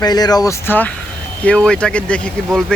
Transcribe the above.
পাইলের অবস্থা, কেউ এটাকে দেখে কি বলবে?